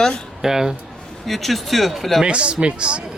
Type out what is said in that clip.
Yeah. You choose two flavor. Mix, mix.